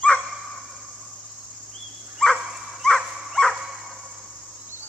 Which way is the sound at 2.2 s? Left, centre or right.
Centre.